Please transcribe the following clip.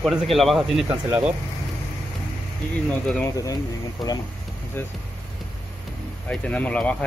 Acuérdense que la baja tiene cancelador y no debemos tener ningún problema. Entonces ahí tenemos la baja.